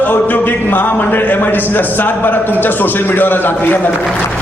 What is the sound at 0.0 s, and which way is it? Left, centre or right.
A man's voice, left.